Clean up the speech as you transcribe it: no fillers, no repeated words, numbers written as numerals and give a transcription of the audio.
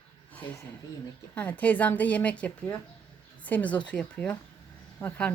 Teyzem de yemek yapıyor. Ha, teyzem de yemek yapıyor. Semizotu yapıyor. Makarna.